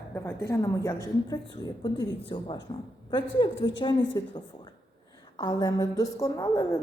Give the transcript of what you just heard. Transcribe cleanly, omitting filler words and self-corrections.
Давайте глянемо, як же він працює. Подивіться уважно. Працює як звичайний світлофор. Але ми вдосконалили.